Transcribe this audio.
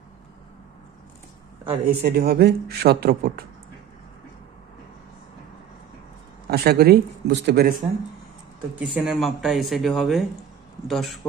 আর এই সাইডে হবে 17 ফুট। আশা করি বুঝতে পেরেছেন। তো কিচেনের মাপটা এই সাইডে হবে 10 ফুট।